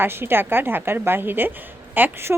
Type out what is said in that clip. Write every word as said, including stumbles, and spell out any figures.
আশি টাকা, ঢাকার বাহিরে একশো।